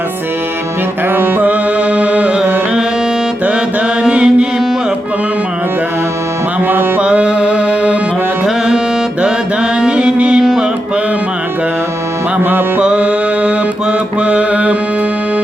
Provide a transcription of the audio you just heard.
से पितांबर त ध नि नि प प म ग म म प म ध ध ध नि नि प प म ग म म प प प.